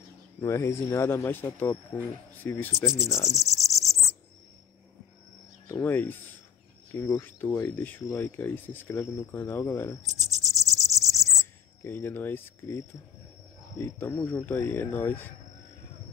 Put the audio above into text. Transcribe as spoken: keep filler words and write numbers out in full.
Não é resinada, mas tá top com o serviço terminado. Então é isso. Quem gostou aí, deixa o like aí, se inscreve no canal, galera. Quem ainda não é inscrito. E tamo junto aí, é nóis.